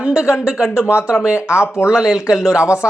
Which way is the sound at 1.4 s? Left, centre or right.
Left.